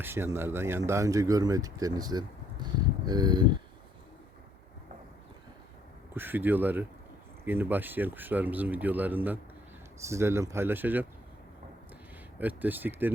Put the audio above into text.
Başlayanlardan, yani daha önce görmediklerinizden kuş videoları, yeni başlayan kuşlarımızın videolarından sizlerle paylaşacağım. Evet, destekleriniz.